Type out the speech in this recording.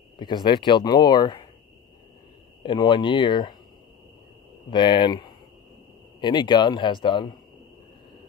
Because they've killed more in 1 year than any gun has done.